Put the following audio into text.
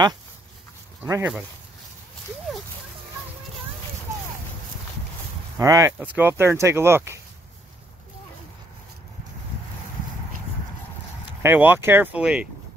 Huh? I'm right here, buddy. All right, let's go up there and take a look. Hey, walk carefully.